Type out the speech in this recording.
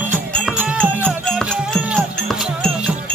(no speech)